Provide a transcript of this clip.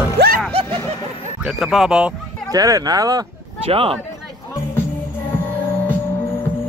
Get the bubble. Get it, Nyla. Jump.